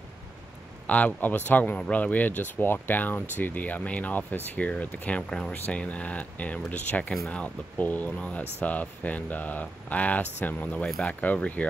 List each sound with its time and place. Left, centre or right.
0.8 s speech: centre